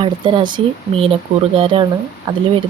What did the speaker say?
അടുത്ത രാശി മീനക്കൂറുകാരാണ്. അതിൽ വരുന്ന.